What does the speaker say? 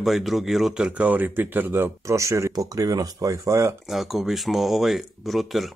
I drugi ruter kao repeater da proširi pokrivenost Wi-Fi-a. Ako bismo ovaj ruter